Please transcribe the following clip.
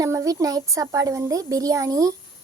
நம்ம வீட்டு நைட் சாப்பாடு வந்து பிரியாணி.